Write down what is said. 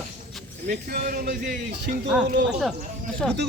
ম্যাক্সিমামের হলো যে শিং তো হলো।